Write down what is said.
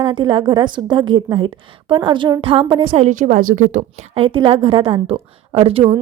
तिला घरातसुद्धा घेत नाहीत. पण अर्जुन ठामपणे सायलीची बाजू घेतो आणि तिला घरात आणतो. अर्जुन.